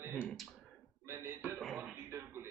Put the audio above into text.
Manager और leader को।